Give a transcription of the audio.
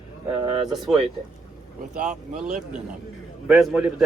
Засвоїти. Without molybdenum. Без.